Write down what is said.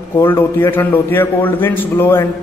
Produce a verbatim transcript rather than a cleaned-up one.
Cold होती है, ठंड होती है। Cold winds blow and।